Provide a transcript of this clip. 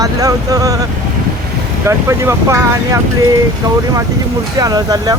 चाललं होतं गणपती बाप्पा आणि आपली गौरी मातेची मूर्ती आणायला चालल्या.